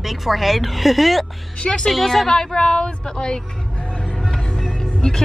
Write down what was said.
Big forehead. She actually does have eyebrows, but like, you can't.